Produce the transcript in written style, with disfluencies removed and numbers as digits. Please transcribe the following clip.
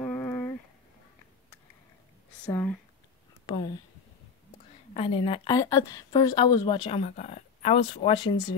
So, boom. I did not. I first I was watching. Oh my god, I was watching this.